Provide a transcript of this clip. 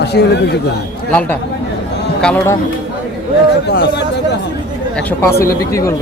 80 হলে বিক্রি করবো। লালটা, কালোটা? 105। 105 হলে বিক্রি করবে।